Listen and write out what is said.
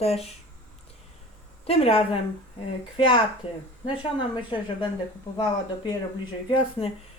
Też tym razem kwiaty. Nasiona myślę, że będę kupowała dopiero bliżej wiosny.